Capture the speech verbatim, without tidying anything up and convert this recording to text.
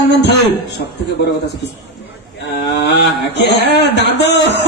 সব থেকে বড় কথা হচ্ছে আহ, কি- আহ, দাদু।